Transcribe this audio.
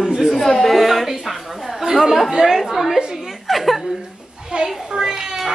This is a bed. Oh, my friends from Michigan. Hey, friend.